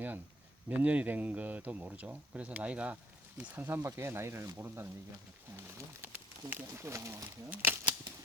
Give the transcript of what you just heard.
몇 년이 된 것도 모르죠. 그래서 나이가 이 산삼밖에 나이를 모른다는 얘기가 그렇게 얘기고, 이쪽으로 한번 와보세요.